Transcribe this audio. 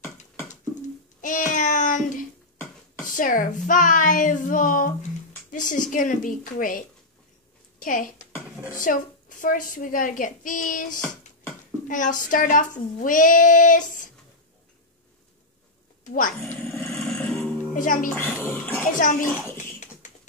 And survival. This is gonna be great. Okay, so first we gotta get these. And I'll start off with one. Hey zombie. Hey zombie.